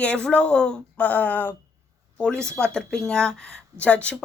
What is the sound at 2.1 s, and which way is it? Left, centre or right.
A woman's voice, centre.